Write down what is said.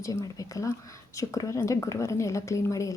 ಪೂಜೆ ಮಾಡಬೇಕಲ್ಲ, ಶುಕ್ರವಾರ ಅಂದರೆ ಗುರುವಾರನೇ ಎಲ್ಲ ಕ್ಲೀನ್ ಮಾಡಿ.